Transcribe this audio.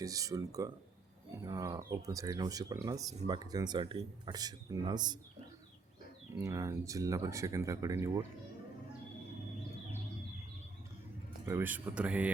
शुल्क ओपनसाठी 950, बाकीच्यांसाठी 850. जिल्हा परीक्षा केंद्राकडे निवड. प्रवेशपत्र हे.